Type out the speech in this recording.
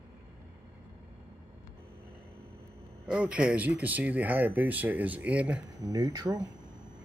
Okay, as you can see, the Hayabusa is in neutral.